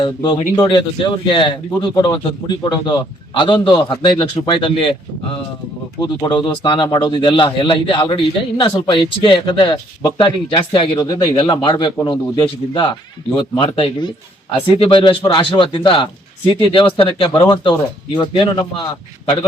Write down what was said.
ಗುಂಡೊಡೆಯೋದು, ದೇವ್ರಿಗೆ ಕೂದಲು ಕೊಡುವಂಥದ್ದು, ಮುಡಿ ಕೊಡೋದು, ಅದೊಂದು 15 ಲಕ್ಷ ರೂಪಾಯಿದಲ್ಲಿ ಕೂದಲು ಕೊಡೋದು, ಸ್ನಾನ ಮಾಡೋದು, ಇದೆಲ್ಲ ಎಲ್ಲ ಇದೆ, ಆಲ್ರೆಡಿ ಇದೆ. ಇನ್ನ ಸ್ವಲ್ಪ ಹೆಚ್ಚಿಗೆ, ಯಾಕಂದ್ರೆ ಭಕ್ತಾದಿಗಳು ಜಾಸ್ತಿ ಆಗಿರೋದ್ರಿಂದ ಇದೆಲ್ಲ ಮಾಡಬೇಕು ಅನ್ನೋ ಒಂದು ಉದ್ದೇಶದಿಂದ ಇವತ್ತು ಮಾಡ್ತಾ ಇದೀವಿ. ಆ ಸೀತಿ ಭೈರವೇಶ್ವರ ಆಶೀರ್ವಾದದಿಂದ ಸೀತಿ ದೇವಸ್ಥಾನಕ್ಕೆ ಬರುವಂತವ್ರು ಇವತ್ತೇನು ನಮ್ಮ ಕಡಗ.